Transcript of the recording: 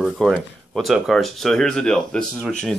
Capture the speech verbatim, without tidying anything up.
Recording. What's up, cars? So here's the deal. This is what you need.